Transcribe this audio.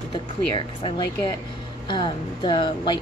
The clear, because I like it, the light.